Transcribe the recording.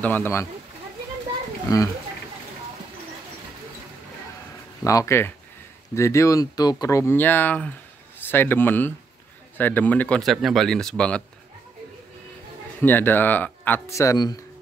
Teman-teman. Nah, oke. Jadi untuk roomnya saya demen. Saya demen ini konsepnya Balinese banget. Ini ada aksen.